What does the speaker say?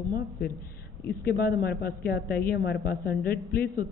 फिर इसके बाद हमारे पास क्या आता है, ये हमारे पास 100 प्लेस होता।